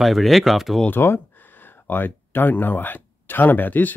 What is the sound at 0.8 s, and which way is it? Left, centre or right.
Speech, left.